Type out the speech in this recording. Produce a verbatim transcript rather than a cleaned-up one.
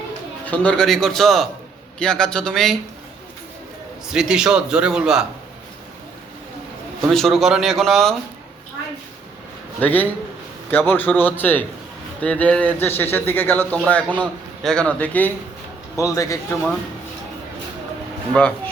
সুন্দর করে করছো। কি আঁকাচ্ছ তুমি? স্মৃতিসৌধ, জোরে বলবা। তুমি শুরু করনি এখনো? দেখি, কেবল শুরু হচ্ছে। তো এই যে এই যে শেষের দিকে গেল, তোমরা এখনো এখনো দেখি, ফুল দেখি একটু মা। বাহ।